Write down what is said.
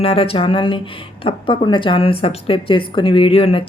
ఛానల్ని తప్పకుండా channel subscribe చేసుకుని వీడియో నచ్చి.